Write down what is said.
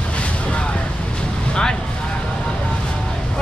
来。